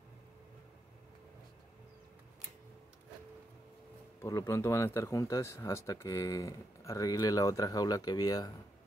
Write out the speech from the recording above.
Por lo pronto van a estar juntas hasta que arregle la otra jaula que había.